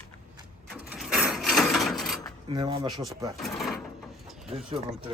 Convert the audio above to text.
Нема на що сперти. Для цього нам треба.